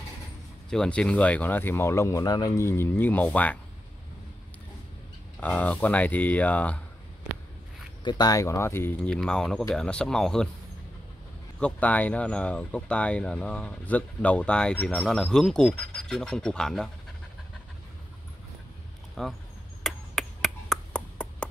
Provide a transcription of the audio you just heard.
Chứ còn trên người của nó thì màu lông của nó nhìn như màu vàng. Con này thì cái tai của nó thì nhìn màu nó có vẻ nó sẫm màu hơn. Gốc tai nó là nó dựng, đầu tai thì là nó là hướng cụp chứ nó không cụp hẳn đâu. Đó.